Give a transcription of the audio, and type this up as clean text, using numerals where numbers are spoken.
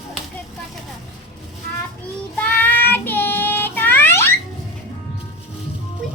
Happy birthday.